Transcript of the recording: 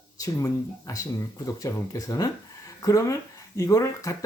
질문하신 구독자분께서는 그러면 이거를 갖다.